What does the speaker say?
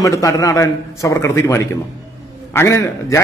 എടുത്ത് അടനാടാൻ സവർക്കർ തീരുമാനിക്കുന്നു. അങ്ങനെ.